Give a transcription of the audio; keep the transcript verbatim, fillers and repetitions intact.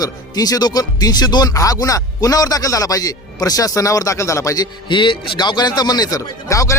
Sir, तीनशे दोन तीनशे दोन हा गुन्हा कोणावर दाखल झाला पाहिजे? प्रशासनावर दाखल झाला पाहिजे, हे गावकऱ्यांचं म्हणणं आहे सर. गावकऱ्यांचं.